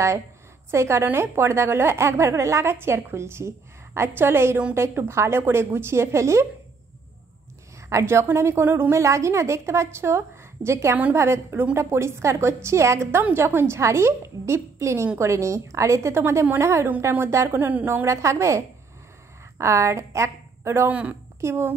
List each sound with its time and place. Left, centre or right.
0.7 s a woman's voice: right
7.9 s a woman's voice: right
8.9 s a woman's voice: right
18.0 s a woman's voice: right
19.6 s a woman's voice: right
20.9 s a woman's voice: centre
21.4 s a woman's voice: right